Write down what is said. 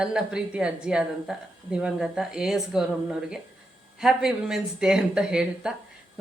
ನನ್ನ ಪ್ರೀತಿಯ ಅಜ್ಜಿಯಾದಂಥ ದಿವಂಗತ ಎ.ಎಸ್. ಗೌರಮ್ಮನವ್ರಿಗೆ happy women's day ಅಂತ ಹೇಳ್ತಾ.